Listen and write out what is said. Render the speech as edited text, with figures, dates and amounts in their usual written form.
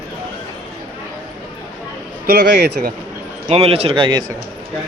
तुला काय घ्यायचं का? मम्मीला विचार, काय घ्यायचं का?